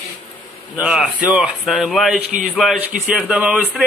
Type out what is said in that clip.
Да, все, ставим лайчики, дизлайчики, всех до новых встреч.